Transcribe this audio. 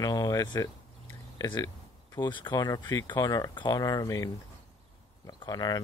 Is it post Conor, pre Conor, or Conor? I mean, not Conor. I